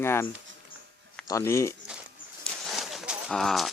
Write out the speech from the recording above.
งาน ตอนนี้